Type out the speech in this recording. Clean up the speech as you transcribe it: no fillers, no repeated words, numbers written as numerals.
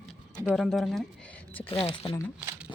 దూరం దూరంగానే చక్కగా వేస్తున్నాను.